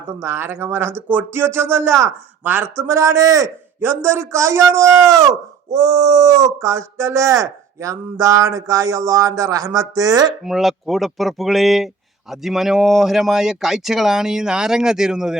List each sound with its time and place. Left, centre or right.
0.2 s a man's voice: right
1.4 s a man's voice: right
3.8 s a man's voice: right
5.7 s speech: right
10.4 s speech: centre